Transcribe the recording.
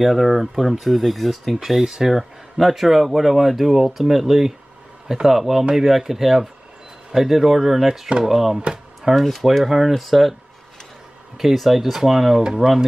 Together and put them through the existing chase here. I'm not sure what I want to do ultimately. I thought, well, maybe I could have, I did order an extra harness, wire harness set, in case I just want to run.